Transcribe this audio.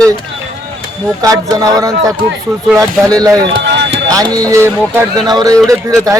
मोकाट जनावरांचा खूप सुळसुळाट झालेला आहे आणि हे मोकाट जनावर एवढे फिरत आहेत.